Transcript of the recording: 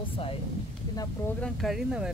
ആയി. പിന്നെ ആ പ്രോഗ്രാം കഴിയുന്നവരെ.